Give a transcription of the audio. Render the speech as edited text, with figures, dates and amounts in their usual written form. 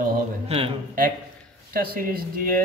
হবে। হ্যাঁ। একটা সিরিজ দিয়ে।